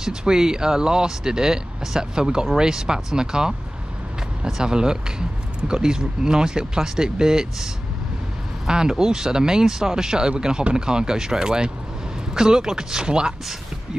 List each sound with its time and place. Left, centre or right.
0.0 s speech: centre